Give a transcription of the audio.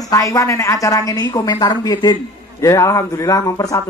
Taiwan enek acara ngene iki, komentar piye, Din? Ya, alhamdulillah mempersatu.